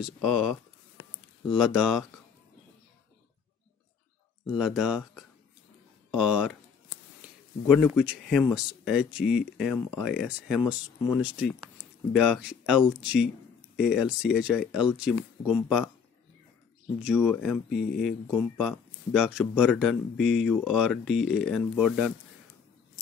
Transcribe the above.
Of Ladakh are گۄڈنیُکُے چھُ ہیمس، HEMIS، Hemis monastery. بیٛاکھ چھِ ایلچی، ALCHI، Alchi Gompa، GOMPA، Gompa. بیٛاکھ چھُ burden, BURDAN، burden.